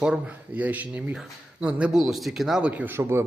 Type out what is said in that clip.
Форм я ще не міг, ну, не було стільки навиків, щоб.